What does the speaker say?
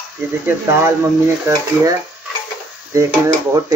ये देखिए दाल मम्मी ने कर दी है, देखने में बहुत।